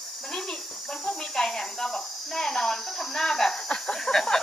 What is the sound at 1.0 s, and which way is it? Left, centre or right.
Speech, centre.